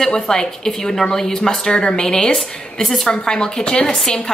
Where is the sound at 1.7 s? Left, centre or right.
Left.